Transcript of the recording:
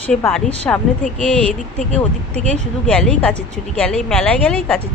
সে বাড়ির সামনে থেকে এদিক থেকে ওদিক থেকে শুধু গেলেই কাচের চুড়ি, গেলেই মেলায় গেলেই কাচের।